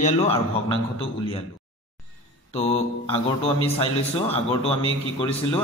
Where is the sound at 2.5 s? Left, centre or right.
Centre.